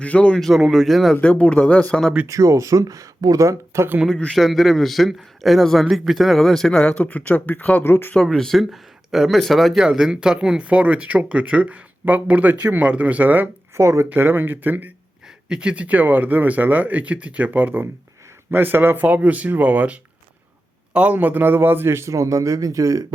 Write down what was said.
Güzel oyuncular oluyor genelde. Burada da sana bitiyor olsun. Buradan takımını güçlendirebilirsin. En azından lig bitene kadar seni ayakta tutacak bir kadro tutabilirsin. Mesela geldin, takımın forveti çok kötü. Bak burada kim vardı mesela? Forvetlere hemen gittin. İki tike vardı mesela. İki tike pardon. Mesela Fabio Silva var. Almadın, hadi vazgeçtin ondan. Dedin ki